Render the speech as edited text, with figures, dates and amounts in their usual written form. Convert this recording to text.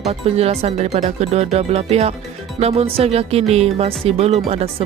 Penjelasan daripada kedua-dua belah pihak, namun sehingga kini masih belum ada.